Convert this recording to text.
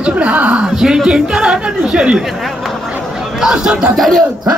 شكون ها شريتي انت راه أنا اللي شاري. أصلا ضحكت عليك.